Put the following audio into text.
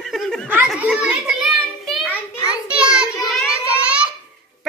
आज घूमने चले आंटी। आंटी आज घूमने चले।